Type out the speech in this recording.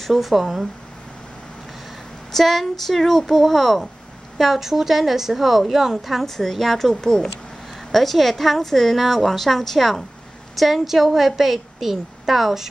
书缝。针刺入布后，要出针的时候，用汤匙压住布，而且汤匙呢往上翘，针就会被顶到。